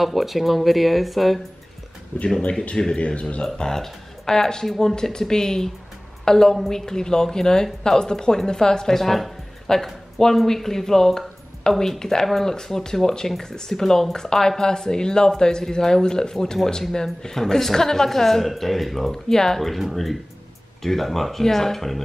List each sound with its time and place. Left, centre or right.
0.0 s speech: centre
2.1 s speech: left
3.4 s speech: centre
19.7 s speech: centre